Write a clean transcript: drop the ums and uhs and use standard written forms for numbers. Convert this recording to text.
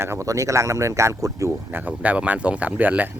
นะครับผมตอนนี้กำลังดำเนินการขุดอยู่นะครับผมได้ประมาณ 2-3 เดือนแล้ว